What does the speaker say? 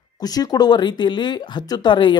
ಖುಷಿ ಕೊಡುವ ರೀತಿಯಲ್ಲಿ ಹಚ್ಚುತ್ತಾರೆ.